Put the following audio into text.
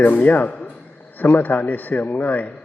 สื่อมยาก สมถะนี่เสื่อมง่าย